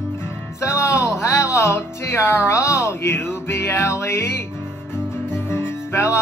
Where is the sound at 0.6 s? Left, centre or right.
Left.